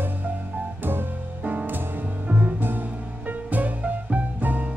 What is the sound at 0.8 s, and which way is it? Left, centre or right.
Music, right.